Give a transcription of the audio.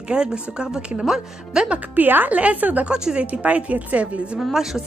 מגלת בסוכר וקינמון ומקפיאה ל-10 דקות שזה טיפה יתייצב לי, זה ממש.